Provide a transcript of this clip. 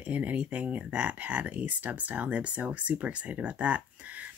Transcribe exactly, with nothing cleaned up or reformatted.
in anything that had a stub style nib, so super excited about that.